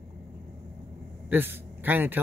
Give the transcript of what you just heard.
This kind of tells